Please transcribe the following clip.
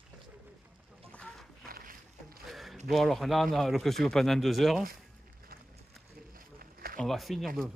Bon, alors là, on a le costume pendant 2 heures. On va finir de